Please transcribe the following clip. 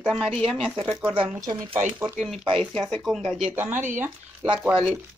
María me hace recordar mucho a mi país porque en mi país se hace con galleta María, la cual